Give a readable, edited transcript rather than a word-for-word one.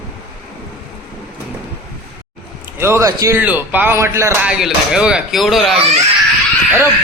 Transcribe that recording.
हे बघा, चिडलो. पाव म्हटलं राग गेलो. हे बघा, केवढं राग गेलो. अरे.